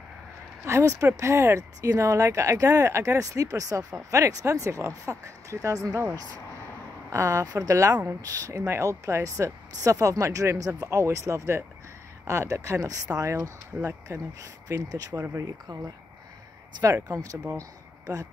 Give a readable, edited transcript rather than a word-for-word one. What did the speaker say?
I was prepared, you know, like I got a sleeper sofa, very expensive one, fuck, $3,000 for the lounge in my old place. The sofa of my dreams, I've always loved it. That kind of style, like kind of vintage, whatever you call it. It's very comfortable, but